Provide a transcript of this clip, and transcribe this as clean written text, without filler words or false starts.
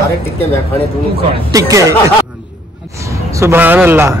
सारे टिक्के मैं खाने, तू नहीं खाने। टिक्के। सुभान अल्लाह।